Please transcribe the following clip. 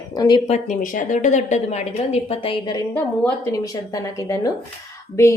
ಒಂದು 20 ನಿಮಿಷ. ದೊಡ್ಡ ದೊಡ್ಡದು ಮಾಡಿದರೆ ಒಂದು 25ರಿಂದ 30 ನಿಮಿಷದ ತನಕ ಇದನ್ನು.